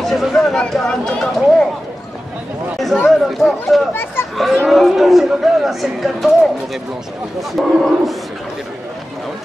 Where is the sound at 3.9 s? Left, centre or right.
Left.